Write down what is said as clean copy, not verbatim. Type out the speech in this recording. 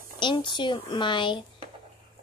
Into my